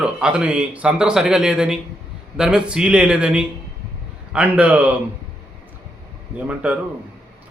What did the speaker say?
అతని సంతకం సరిగా లేదని, దాని మీద సీల్ వేయలేదని, అండ్ ఏమంటారు?